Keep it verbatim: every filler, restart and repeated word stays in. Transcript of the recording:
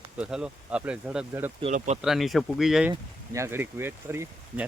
તો ચાલો, આપણે ઝડપ ઝડપથી ઓલા પતરા નીચે પૂગી જઈએ, ત્યાં ઘડીક વેટ કરીએ ત્યાં.